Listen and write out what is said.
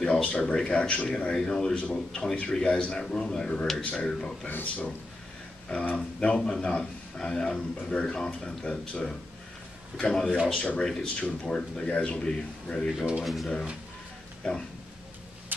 The All-Star break, actually, and I know there's about 23 guys in that room that are very excited about that. So, no, I'm not. I'm very confident that we come out of the All-Star break, it's too important. The guys will be ready to go, and yeah.